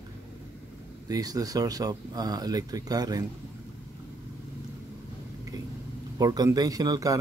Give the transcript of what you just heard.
This is the source of electric current. Okay. For conventional current